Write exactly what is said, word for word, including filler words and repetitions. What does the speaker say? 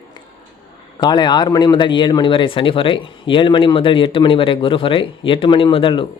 காலை ஆறு மணி முதல் ஏழு மணி வரை சனிஹோரை, ஏழு மணி முதல் எட்டு மணி வரை குருஹோரை, எட்டு மணி முதல்.